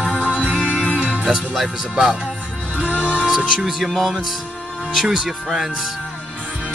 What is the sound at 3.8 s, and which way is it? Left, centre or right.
Speech, centre.